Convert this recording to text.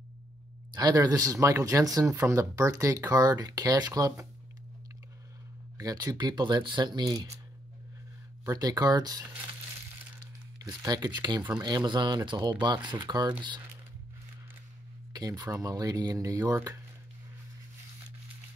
Hi there, this is Michael Jensen from the Birthday Card Cash Club. I got two people that sent me birthday cards. This package came from Amazon. It's a whole box of cards. Came from a lady in New York.